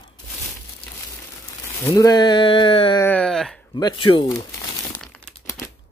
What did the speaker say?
오늘의 맥주.